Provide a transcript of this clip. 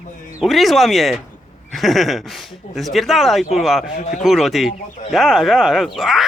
Ugryzła mnie! Spierdalaj, kurwa, kurwo ty. Da, da, da.